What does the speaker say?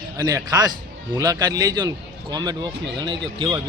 અને ખાસ મુલાકાત લેજો ને કોમેન્ટ બોક્સમાં જણાવજો કેવા.